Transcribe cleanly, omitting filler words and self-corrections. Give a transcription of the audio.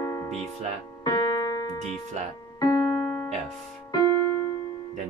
B flat, D flat, F. Then